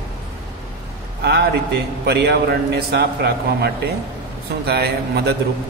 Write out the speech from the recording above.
આ રીતે પર્યાવરણને સાફ રાખવા માટે શું થાય? મદદરૂપ.